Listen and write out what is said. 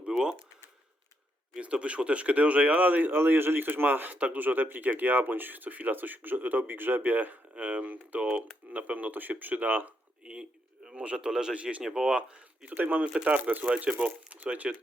Było. Więc to wyszło troszkę drożej, ale jeżeli ktoś ma tak dużo replik jak ja, bądź co chwila coś robi, grzebie, to na pewno to się przyda i może to leżeć, jeść nie woła. I tutaj mamy petardę, słuchajcie, bo słuchajcie,